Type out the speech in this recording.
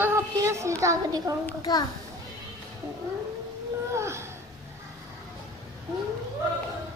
अपनी सीधा आके दिखाऊंगा।